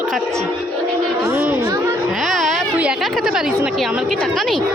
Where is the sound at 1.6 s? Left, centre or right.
Right.